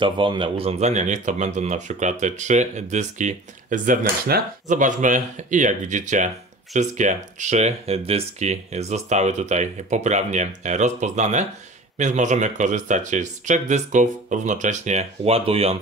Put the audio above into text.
dowolne urządzenia. Niech to będą na przykład trzy dyski zewnętrzne. Zobaczmy i jak widzicie, wszystkie trzy dyski zostały tutaj poprawnie rozpoznane, więc możemy korzystać z trzech dysków, równocześnie ładując.